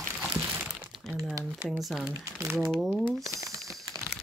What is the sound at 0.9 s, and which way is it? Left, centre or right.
Crumpling, centre.